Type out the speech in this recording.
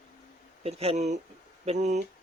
เป็นแผ่นเป็น